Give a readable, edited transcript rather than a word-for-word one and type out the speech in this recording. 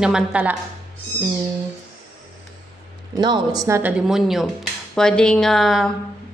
Sinamantala. No, it's not a demonyo. Pwedeng